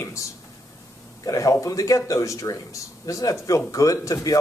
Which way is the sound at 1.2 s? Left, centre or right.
Left.